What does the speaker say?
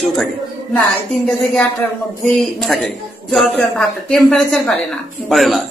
থাকে? না, এই 3টা থেকে 8টার মধ্যেই মানে থাকে। জ্বর জ্বর ভাবটা, টেম্পারেচার পারে না। পারে না।